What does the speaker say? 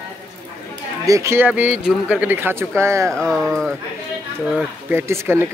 देखिए अभी जूम करके दिखा चुका है और तो प्रैक्टिस करने के।